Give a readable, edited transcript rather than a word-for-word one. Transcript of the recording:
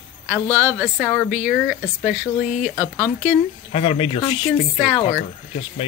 I love a sour beer, especially a pumpkin. I thought it made your pumpkin sour. Pucker. Just made.